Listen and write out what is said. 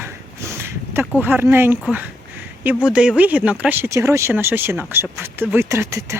Таку гарненьку. І буде і вигідно, краще ті гроші на щось інакше витратити.